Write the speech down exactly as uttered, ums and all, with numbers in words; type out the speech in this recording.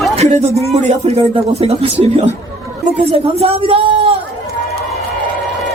그래도 눈물이 앞을 가린다고 생각하시면 행복하세요. 감사합니다.